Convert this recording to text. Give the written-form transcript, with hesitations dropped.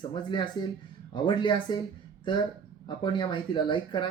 समजले असेल, आवडले असेल तर आपण या माहितीला लाईक करा.